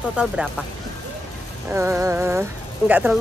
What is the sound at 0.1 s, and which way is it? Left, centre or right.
Speech, centre.